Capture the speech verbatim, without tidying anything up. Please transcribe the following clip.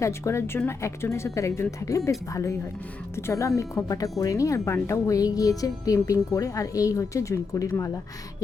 কাজ করার জন্য একজনের সাথে আরেকজন থাকলে বেশ ভালোই হয়। তো চলো আমি খোপাটা করে নিই, আর বানটাও হয়ে গিয়েছে ক্রিম্পিং করে। আর এই হচ্ছে জুঁইকুড়ির মালা।